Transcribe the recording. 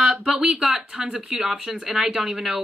But we've got tons of cute options, and I don't even know